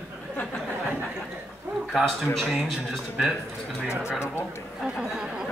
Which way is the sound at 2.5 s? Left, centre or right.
Centre.